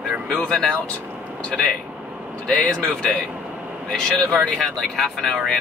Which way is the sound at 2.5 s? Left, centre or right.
Centre.